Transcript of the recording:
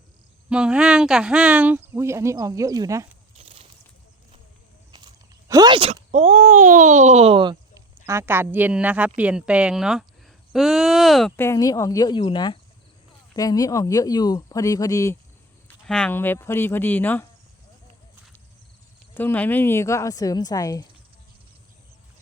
มองห้างกับห้าง อุ้ยอันนี้ออกเยอะอยู่นะ เฮ้ย โอ้ อากาศเย็นนะคะ เปลี่ยนแปลงเนาะ เออ แปลงนี้ออกเยอะอยู่นะ แปลงนี้ออกเยอะอยู่ พอดีพอดี ห่างแบบพอดีพอดีเนาะ ตรงไหนไม่มีก็เอาเสริมใส่